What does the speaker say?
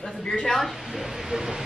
That's a beer challenge?